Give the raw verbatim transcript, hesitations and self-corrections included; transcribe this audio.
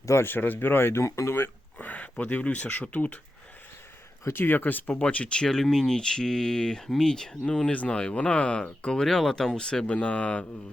Дальше розбираю, дум- думаю, подивлюся, що тут. Хотів якось побачити, чи алюміній, чи мідь. Ну, не знаю. Вона ковиряла там у себе на.